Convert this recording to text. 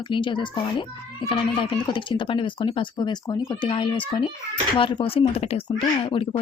Clean చేసేసుకోవాలి. ఇక్కడ అనేది అయిపోయింది. కొద్దిగా చింతపండు వేసుకొని, పసుపు వేసుకొని, కొద్దిగా ఆయిల్ వేసుకొని, వాటర్ పోసి మూత పెట్టేసుకుంటే ఉడికిపోతుంది.